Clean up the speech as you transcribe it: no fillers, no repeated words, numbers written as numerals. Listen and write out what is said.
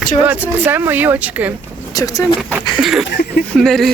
От, це мої очки. Чи це? Не.